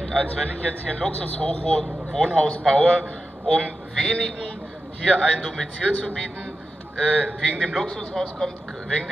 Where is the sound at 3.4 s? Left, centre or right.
Left.